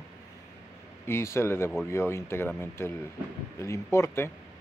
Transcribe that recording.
Y se le devolvió íntegramente el importe.